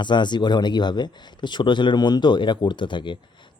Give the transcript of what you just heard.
হাসাহাসি করে অনেকেই ভাবে, তো ছোটো ছেলের মন তো এরা করতে থাকে।